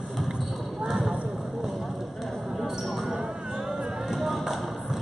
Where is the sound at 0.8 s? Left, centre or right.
Centre.